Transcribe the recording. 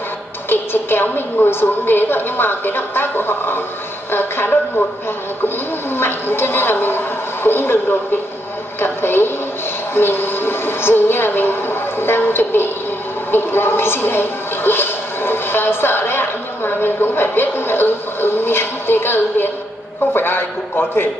Chỉ kéo mình ngồi xuống ghế thôi, nhưng mà cái động tác của họ khá đột ngột và cũng mạnh, cho nên là mình cũng đường đột bị cảm thấy mình dường như là mình đang chuẩn bị bị làm cái gì đấy. Sợ đấy ạ, nhưng mà mình cũng phải biết ứng biến, tùy cơ ứng biến. Không phải ai cũng có thể.